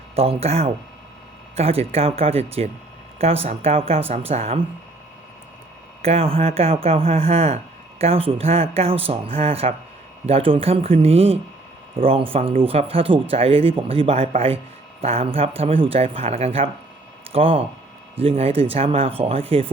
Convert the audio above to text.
ตอง 9 979 977 939 933 959 955 905 925 ครับ ดาวโจนส์ค่ำคืนนี้ ลองฟังดูครับ ถ้าถูกใจเลขที่ผมอธิบายไปตามครับ ถ้าไม่ถูกใจผ่านแล้วกันครับ ก็ยังไงตื่นเช้ามาขอให้เค